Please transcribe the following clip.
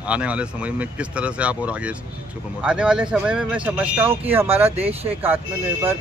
आने वाले समय में किस तरह से आप और आगे इसको प्रमोट? आने वाले समय में मैं समझता हूँ कि हमारा देश एक आत्मनिर्भर।